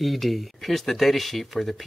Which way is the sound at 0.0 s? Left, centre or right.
Centre.